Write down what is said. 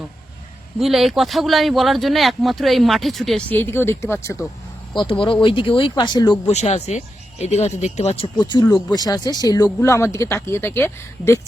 বুঝলে? এই কথাগুলো আমি বলার জন্য একমাত্র এই মাঠে ছুটে এসেছি। এইদিকেও দেখতে পাচ্ছ তো কত বড়, ওইদিকে ওই পাশে লোক বসে আছে, এইদিকে হয়তো দেখতে পাচ্ছ প্রচুর লোক বসে আছে। সেই লোকগুলো আমার দিকে তাকিয়ে তাকিয়ে দেখছে।